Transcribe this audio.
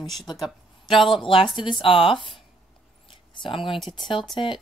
You should look up. Draw the last of this off. So I'm going to tilt it.